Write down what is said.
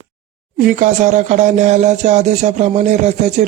विकास आराखडा, न्यायालयाच्या आदेशाप्रमाणे रस्त्याचे.